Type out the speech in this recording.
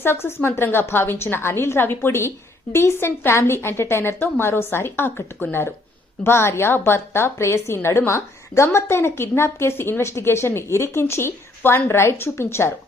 Success మంత్రంగా భావించిన Anil Ravipudi decent family entertainer తో మరోసారి ఆకట్టుకున్నారు. భార్య, భర్త, ప్రేయసి నడుమ గమ్మత్తైన kidnap case investigation ని ఇరికించి ఫన్ రైడ్ చూపించారు.